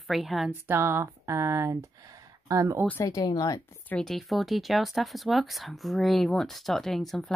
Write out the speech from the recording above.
Freehand stuff, and I'm also doing like the 3D, 4D gel stuff as well, because I really want to start doing some.